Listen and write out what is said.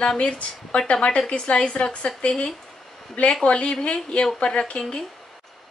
मिर्च और टमाटर की स्लाइस रख सकते हैं। ब्लैक ऑलिव है, ये ऊपर रखेंगे।